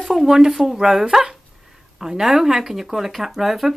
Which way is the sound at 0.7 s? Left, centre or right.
Centre.